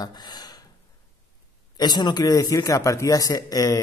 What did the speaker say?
Eso no quiere decir que la partida se